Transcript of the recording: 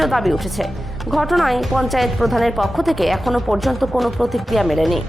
দাবি উঠেছে। ঘটনায় পঞ্চায়েত প্রধানের পক্ষ থেকে এখনো পর্যন্ত কোনো প্রতিক্রিয়া মেলেনি।